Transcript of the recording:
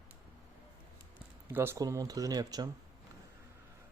Gaz kolu montajını yapacağım.